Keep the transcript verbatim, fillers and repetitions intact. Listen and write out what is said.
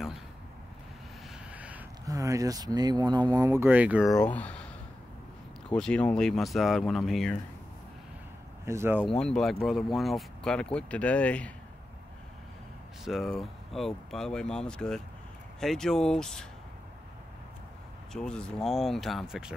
All right, just me one-on-one with Gray Girl. Of course, he don't leave my side when I'm here. His uh, one black brother went off kind of quick today. So, oh, by the way, Mama's good. Hey, Jules. Jules is a long time fixer.